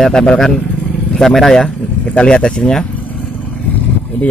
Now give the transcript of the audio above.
Saya tempelkan di kamera ya, kita lihat hasilnya. Ini.